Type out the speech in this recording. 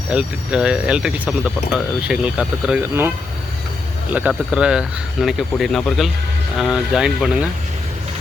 Electrical சம்மந்தப்பட்ட விஷயங்கள் கற்றுக்கிறணும் இல்லை கற்றுக்கிற நினைக்கக்கூடிய நபர்கள் ஜாயின் பண்ணுங்கள்.